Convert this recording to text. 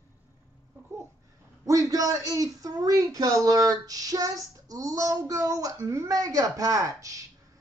Oh, cool. We've got a three-color chest logo mega patch.